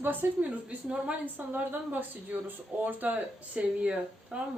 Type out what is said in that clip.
Bahsetmiyoruz. Biz normal insanlardan bahsediyoruz. Orta seviye. Tamam mı?